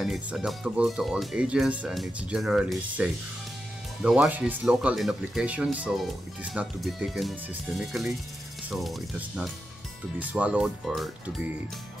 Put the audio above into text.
And it's adaptable to all ages and it's generally safe. The wash is local in application, so it is not to be taken systemically, so it is not to be swallowed or to be